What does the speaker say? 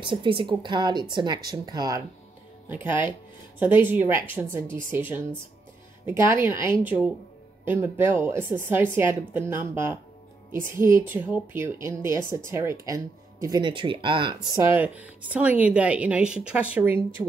It's a physical card, it's an action card. Okay, so these are your actions and decisions. The guardian angel Umabel is associated with the number, is here to help you in the esoteric and divinatory arts. So it's telling you that, you know, you should trust your intuition.